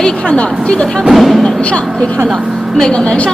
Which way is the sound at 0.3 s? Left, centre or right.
Left.